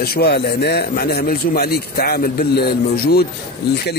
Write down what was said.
Choix لهنا، معناها ملزوم عليك تتعامل بالموجود.